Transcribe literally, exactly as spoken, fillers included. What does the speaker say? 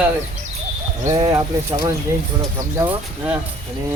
હવે આપણે સામાન જઈને થોડો સમજાવો. હા. અને.